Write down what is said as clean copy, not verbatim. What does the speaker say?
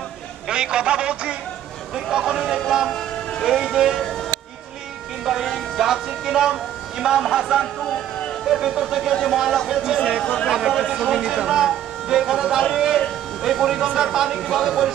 এই কথা বলছি, ঠিক তখনই দেখলাম এই যে ইটলি কিংবা এই জাহাজটির কি নাম, ইমাম হাসান 2 এর ভেতর থেকে যে ময়লা ফেলছে, আপনারা কি শুনছেন না যে এখানে দাঁড়িয়ে এই বুড়িগঙ্গার পানি কিভাবে?